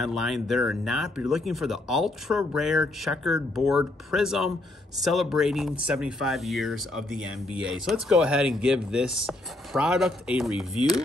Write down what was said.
Online, there or not, but you're looking for the ultra rare checkered board Prizm celebrating 75 years of the NBA. So let's go ahead and give this product a review.